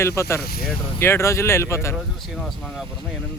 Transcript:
వెళ్ళిపోతారు. 7 రోజులు. 7 రోజుల్లో వెళ్ళిపోతారు. 7 రోజులు శ్రీనివాస మంగాపురం, 8.